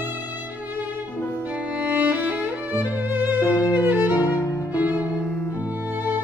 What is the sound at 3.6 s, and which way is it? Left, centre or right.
Violin, left.